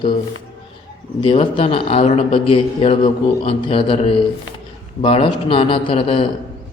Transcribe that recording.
ದೇವಸ್ಥಾನ ಆವರಣ ಬಗ್ಗೆ ಹೇಳಬೇಕು ಅಂತ ಹೇಳಿದ್ರೆ ಭಾಳಷ್ಟು ನಾನಾ ಥರದ.